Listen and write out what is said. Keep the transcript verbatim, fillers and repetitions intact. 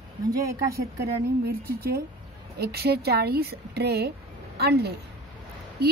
म्हणजे एका शेतकऱ्याने मिरचीचे एकशे चाळीस ट्रे आणले.